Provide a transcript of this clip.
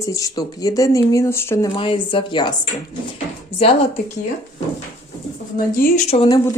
Штук. Єдиний мінус, що немає зав'язки. Взяла такі в надії, що вони будуть.